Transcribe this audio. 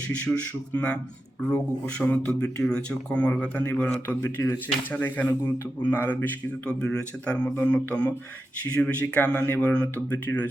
শিশুর শুকনা রোগ উপশমের তদবিরটি রয়েছে, কোমর ব্যথা নিবারণের তদবিরটি রয়েছে। এছাড়া এখানে গুরুত্বপূর্ণ আরও বেশ কিছু তদবির রয়েছে, তার মধ্যে অন্যতম শিশু বেশি কান্না নিবারণের তদবিরটি রয়েছে।